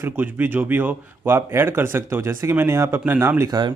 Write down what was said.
फिर कुछ भी जो भी हो वो आप ऐड कर सकते हो। जैसे कि मैंने यहाँ पे अपना नाम लिखा है।